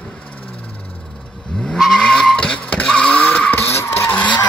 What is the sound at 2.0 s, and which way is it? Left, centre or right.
Vehicle, centre.